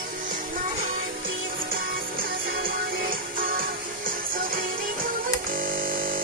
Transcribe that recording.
My heart beats fast 'cause I want it all. So baby, come with.